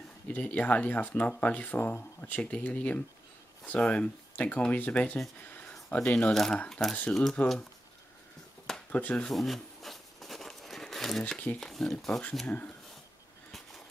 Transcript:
I det. Jeg har lige haft den op, bare lige for at tjekke det hele igennem. Så den kommer vi tilbage til. Og det er noget, der har siddet ude på telefonen. Lad os kigge ned i boksen her.